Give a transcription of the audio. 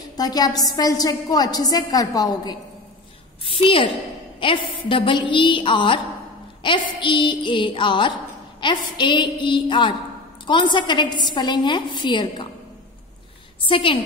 ताकि आप spell check को अच्छे से कर पाओगे। Fear, FEER, FEAR, FAER, कौन सा करेक्ट स्पेलिंग है फियर का? सेकेंड,